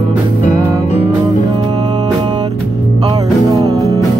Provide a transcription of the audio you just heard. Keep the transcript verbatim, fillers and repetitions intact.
Power, our God, our God.